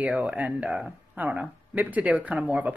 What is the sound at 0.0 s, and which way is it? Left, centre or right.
Speech, centre.